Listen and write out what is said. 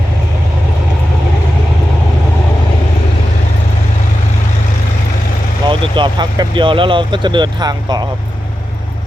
เราจะจอดพักแป๊บเดียวแล้วเราก็จะเดินทางต่อครับ